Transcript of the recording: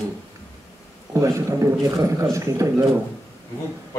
Куда еще там было? Мне красную карточку никто не давал. Ну,